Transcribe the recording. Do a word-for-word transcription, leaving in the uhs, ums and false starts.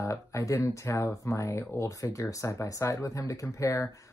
Uh, I didn't have my old figure side by side with him to compare,